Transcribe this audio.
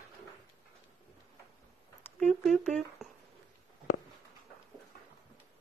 Boop, boop, boop.